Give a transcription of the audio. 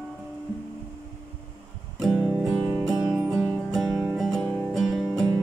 (no speech)